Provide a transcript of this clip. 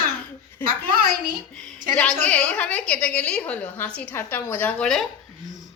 ঠাকুমা হয়নি, ছেলে আগে এইভাবে কেটে গেলেই হলো, হাসি ঠাট্টা মজা করে।